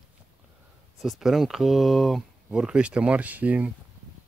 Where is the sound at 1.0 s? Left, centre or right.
Centre.